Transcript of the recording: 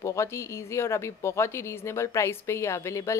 बहुत ही ईजी और अभी बहुत ही रीजनेबल प्राइस पे ये अवेलेबल।